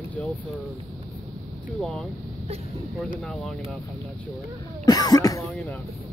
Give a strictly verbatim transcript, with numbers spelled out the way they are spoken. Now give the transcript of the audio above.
Jill for too long, or is it not long enough? I'm not sure. Not long enough.